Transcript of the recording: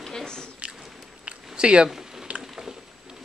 Kiss. See ya.